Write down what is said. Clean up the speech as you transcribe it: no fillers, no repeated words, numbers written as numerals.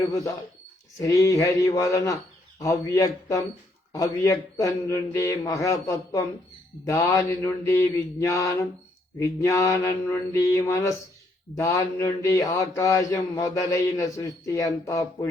తెలుపుతారు. శ్రీహరి వలన అవ్యక్తం, అవ్యక్తం నుండి మహతత్వం, దాని నుండి విజ్ఞానం, విజ్ఞానం నుండి మనస్, దాని నుండి ఆకాశం మొదలైన సృష్టి అంతా.